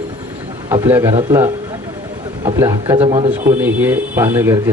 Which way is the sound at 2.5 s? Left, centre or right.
Centre.